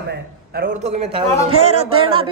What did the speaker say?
और तो मैं था। फिर देना भी।